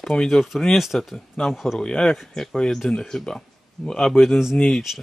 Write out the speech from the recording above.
Pomidor, który niestety nam choruje, jako jedyny chyba, albo jeden z nielicznych.